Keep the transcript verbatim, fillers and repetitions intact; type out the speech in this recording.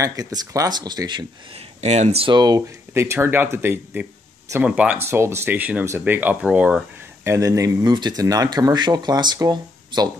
Get this classical station. And so they turned out that they, they someone bought and sold the station. It was a big uproar. And then they moved it to non-commercial classical. So